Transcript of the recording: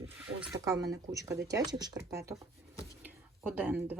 Ось така в мене кучка дитячих шкарпеток. 1, 2,